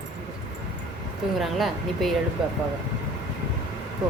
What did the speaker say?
தூங்குறாங்களா? நீ போய் எழுப்பு அப்பாவை. போ.